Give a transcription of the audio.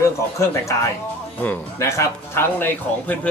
รื่องของเครื่องแต่งกาย นะครับ ทั้งในของเพื่อน